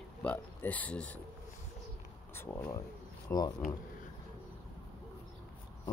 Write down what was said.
But this is, that's what I like. I like my.